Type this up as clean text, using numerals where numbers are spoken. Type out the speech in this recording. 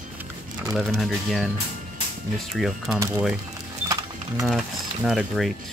1100 yen. Mystery of Comboy. Not a great